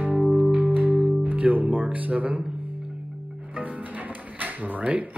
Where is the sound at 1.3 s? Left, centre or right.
Right.